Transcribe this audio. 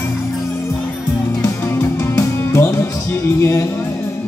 Con chị nghe.